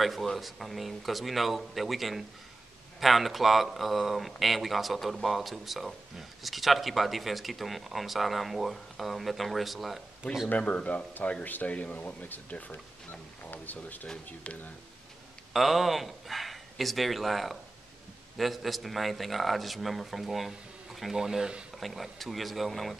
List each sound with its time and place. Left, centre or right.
0.0 s speech: centre
10.5 s speech: left
13.1 s speech: left
14.0 s speech: left
15.5 s speech: centre